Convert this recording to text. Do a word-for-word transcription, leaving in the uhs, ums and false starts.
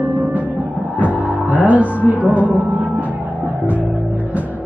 As we go.